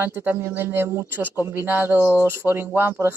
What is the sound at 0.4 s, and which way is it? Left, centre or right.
Speech, right.